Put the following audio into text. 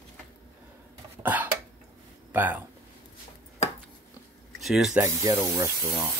Bow. See, it's that ghetto restaurant.